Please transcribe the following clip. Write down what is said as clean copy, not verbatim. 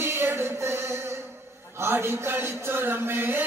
എടുത്ത് ആടിക്കളിച്ചൊരമ്മേ.